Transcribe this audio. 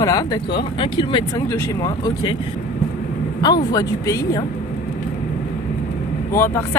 Voilà, d'accord, 1,5 km de chez moi, ok. Ah, on voit du pays, hein. Bon, à part ça,